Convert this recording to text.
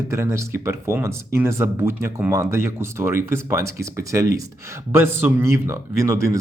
Тренерський перформанс і незабутня команда, яку створив іспанський спеціаліст. Безсумнівно, він один із